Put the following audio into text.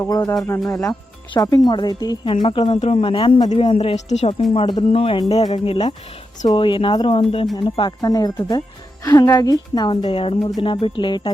ತೊಗೊಳೋದವ್ರು ನಾನು ಎಲ್ಲ ಶಾಪಿಂಗ್ ಮಾಡೋದೈತಿ. ಹೆಣ್ಮಕ್ಳದಂತೂ ಮನ್ಯಾನ ಮದ್ವೆ ಅಂದರೆ ಎಷ್ಟು ಶಾಪಿಂಗ್ ಮಾಡಿದ್ರೂ ಎಂಡೇ ಆಗಂಗಿಲ್ಲ. ಸೊ ಏನಾದರೂ ಒಂದು ನೆನಪು ಆಗ್ತಾನೆ ಇರ್ತದೆ. ಹಾಗಾಗಿ ನಾ ಒಂದು 2-3 ದಿನ ಬಿಟ್ಟು ಲೇಟಾಗಿ.